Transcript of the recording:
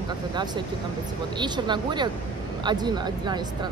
Как-то, да, всякие там эти вот. И Черногория одна из стран.